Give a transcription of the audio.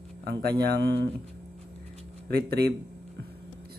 Ang kanyang retrieve.